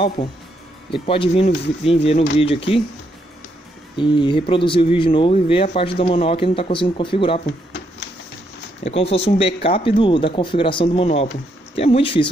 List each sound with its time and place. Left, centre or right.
0.9 s speech: left
3.9 s speech: left
8.8 s speech: left